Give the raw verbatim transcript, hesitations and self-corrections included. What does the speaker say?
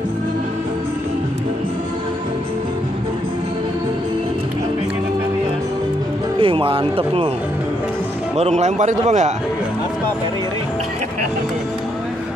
Ih, mantep loh. Baru ngelempar itu, Bang, ya? Apa, Peri.